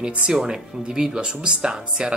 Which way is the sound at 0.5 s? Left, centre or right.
Centre.